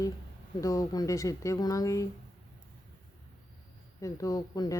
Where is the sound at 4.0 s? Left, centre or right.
Centre.